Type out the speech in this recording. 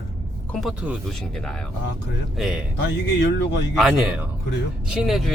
컴포트 놓으시는 게 나아요. 아, 그래요? 예. 아, 이게 연료가 이게 아니에요. 그래요? 시내.